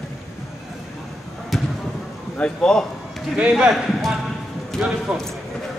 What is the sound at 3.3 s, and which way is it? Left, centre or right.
Speech, centre.